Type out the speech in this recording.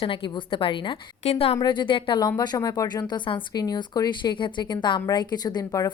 নাকি বুঝতে পারি না। কিন্তু আমরা যদি একটা লম্বা সময় পর্যন্ত সানস্ক্রিন ইউজ করি, সেই ক্ষেত্রে কিন্তু আমরাই কিছুদিন পরে।